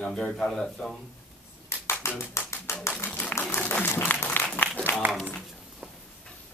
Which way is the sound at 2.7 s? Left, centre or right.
Left.